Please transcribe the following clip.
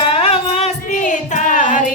વસ્તી તારી.